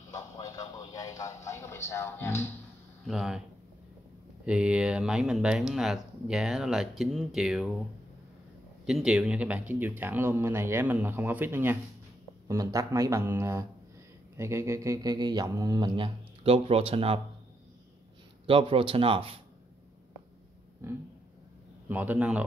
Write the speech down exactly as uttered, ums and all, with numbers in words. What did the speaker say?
Bật quay cỡ mười giây coi máy có bị sao nha. Ừ. Rồi thì máy mình bán là giá đó là chín triệu, chín triệu nha các bạn, chín triệu chẳng luôn. Cái này giá mình là không có phí nữa nha. Mình tắt máy bằng cái cái cái cái cái, cái giọng mình nha. GoPro turn off, GoPro turn off. Ừ. Mọi tính năng là.